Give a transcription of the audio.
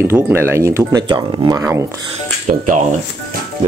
Viên thuốc này là viên thuốc nó tròn màu hồng, tròn tròn.